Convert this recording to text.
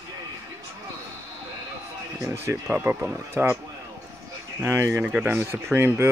You're going to see it pop up on the top. Now you're going to go down to Supreme Build.